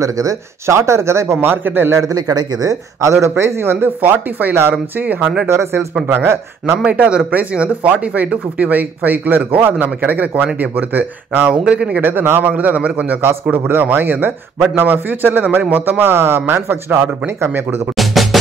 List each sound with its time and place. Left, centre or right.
0.0 s speech: right
2.0 s speech: right
5.5 s speech: right
6.0 s speech: right
6.9 s speech: right
11.6 s speech: centre
12.0 s speech: right
17.9 s music: centre